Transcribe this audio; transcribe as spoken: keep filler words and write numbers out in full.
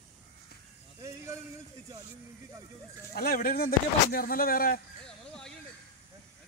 അല്ല, ഇവിടെ ഇരുന്ന് എന്തൊക്കെയാ പറഞ്ഞിരുന്നല്ലോ വേറെ.